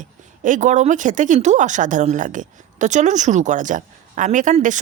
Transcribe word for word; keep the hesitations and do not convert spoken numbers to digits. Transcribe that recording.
এই গরমে খেতে কিন্তু অসাধারণ লাগে। তো চলুন শুরু করা যাক। আমি এখানে দেড়শো।